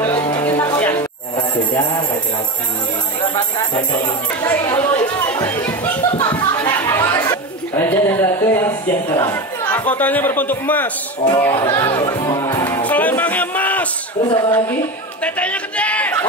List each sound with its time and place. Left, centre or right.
0.4 s music: centre
3.2 s speech: centre
4.5 s chatter: centre
11.6 s music: centre
14.2 s speech: left
15.2 s a sound: centre